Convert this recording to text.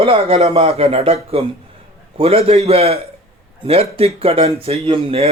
கோலாகலமாக நடக்கும் குலதெய்வ நேர்த்திக்கடன் செய்யும்.